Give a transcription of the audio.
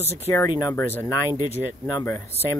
Security number is a 9-digit number, same